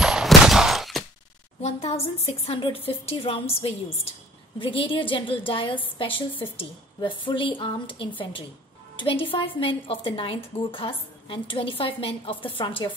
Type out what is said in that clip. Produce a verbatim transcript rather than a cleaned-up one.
one thousand six hundred fifty rounds were used. Brigadier General Dyer's Special fifty were fully armed infantry. twenty-five men of the ninth Gurkhas and twenty-five men of the Frontier.